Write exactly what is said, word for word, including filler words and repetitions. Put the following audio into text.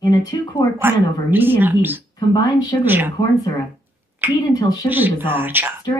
In a two-quart pan over medium heat, combine sugar and corn syrup. Heat until sugar dissolves. Stir.